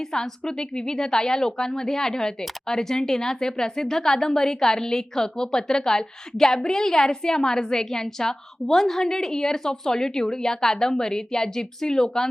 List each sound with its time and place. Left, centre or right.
0.1 s a woman's voice: left